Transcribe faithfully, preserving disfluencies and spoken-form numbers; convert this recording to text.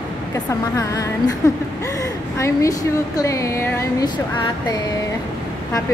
Kasamahan. I miss you, Claire. I miss you, ate. Happy.